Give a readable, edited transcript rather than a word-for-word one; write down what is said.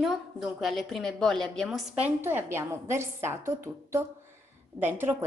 Dunque alle prime bolle abbiamo spento e abbiamo versato tutto dentro.